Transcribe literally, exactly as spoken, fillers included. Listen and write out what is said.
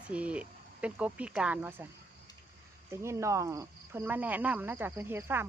สิเป็นกบพิการว่าซั่น แต่ยินน้องเพิ่นมาแนะนำนะจ๊ะเพิ่นเฮ็ดฟาร์ม